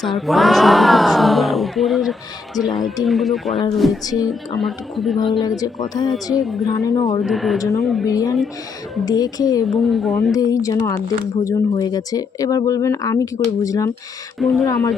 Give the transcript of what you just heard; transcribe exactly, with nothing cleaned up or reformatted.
Serve করা সবই খুব সুন্দর। আর উপরের যে লাইটিংগুলো করা রয়েছে, আমার তো খুবই ভালো লাগছে। কথায় আছে, ঘ্রাণেন অর্ধ ভোজনম। বিরিয়ানি দেখে এবং গন্ধেই যেন অর্ধেক ভোজন হয়ে গেছে। এবার বলবেন আমি কি করে বুঝলাম? বন্ধুরা, আমার।